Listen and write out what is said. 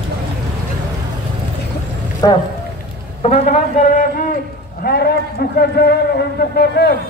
Teman-teman sekali lagi harap buka jalan untuk Mokom.